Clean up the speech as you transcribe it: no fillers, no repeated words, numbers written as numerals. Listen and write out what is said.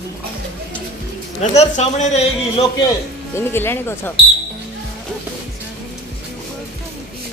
नजर सामने रहेगी लोके। इनके लेने को था।